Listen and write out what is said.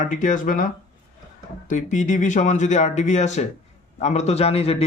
DT আসবে না? তো এই পিডিভি সমান যদি আরডিভি আসে, আমরা তো জানি যে।